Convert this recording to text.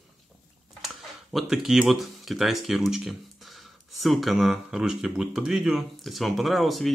Вот такие вот китайские ручки. Ссылка на ручки будет под видео. Если вам понравилось видео,